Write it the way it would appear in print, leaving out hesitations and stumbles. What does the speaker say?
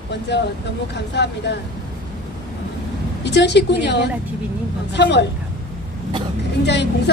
먼저 너무 감사합니다. 2019년 3월 굉장히 공사.